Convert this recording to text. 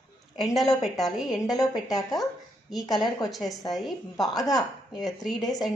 ఎండలో పెట్టాలి. ఎండలో పెట్టాక ఈ కలర్కి వచ్చేస్తాయి. బాగా 3 డేస్.